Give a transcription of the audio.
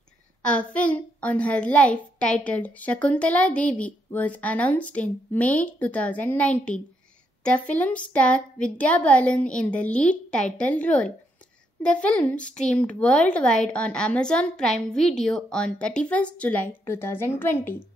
A film on her life titled Shakuntala Devi was announced in May 2019. The film starred Vidya Balan in the lead title role. The film streamed worldwide on Amazon Prime Video on 31st July 2020.